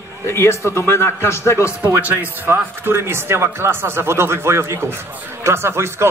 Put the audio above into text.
Jest to domena każdego społeczeństwa, w którym istniała klasa zawodowych wojowników, klasa wojskowa.